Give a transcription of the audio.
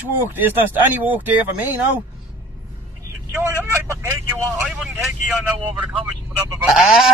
Work? Is there any work there for me now? Joey, I wouldn't take you on. I wouldn't take you on now over the comments you put up about.